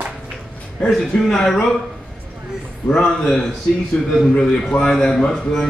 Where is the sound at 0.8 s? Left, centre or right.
Centre.